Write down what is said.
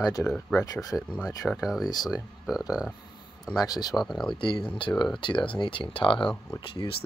I did a retrofit in my truck, obviously, but I'm actually swapping LEDs into a 2018 Tahoe, which used